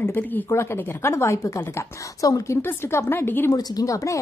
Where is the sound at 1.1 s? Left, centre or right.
Left.